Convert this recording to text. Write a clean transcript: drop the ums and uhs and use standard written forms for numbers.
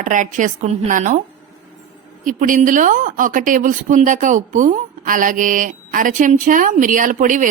Add చేసుకుంటున్నాను. ఇప్పుడు ఇందులో 1 టేబుల్ స్పూన్ దాకా ఉప్పు, అలాగే అర చెంచా మిరియాల పొడి.